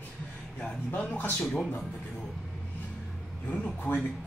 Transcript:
いや、2番の歌詞を読んだんだけど、夜の公園で。